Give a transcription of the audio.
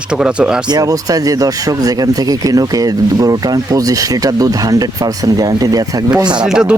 করা আসছে? এই অবস্থায় যে দর্শক যেখান থেকে কিনুক, এই গরুটা আমি 25 লিটার দুধ 100% গ্যারান্টি দেওয়া থাকবে। 25 লিটার দুধ।